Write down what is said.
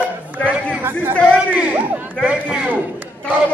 Thank you. Sister Annie, thank you.